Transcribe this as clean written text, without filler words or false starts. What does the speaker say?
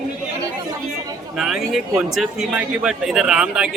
नांगे कौन से theme है कि, but इधर राम दा।